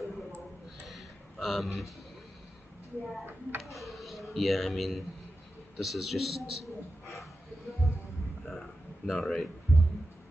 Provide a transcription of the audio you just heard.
Yeah, I mean, this is just not right.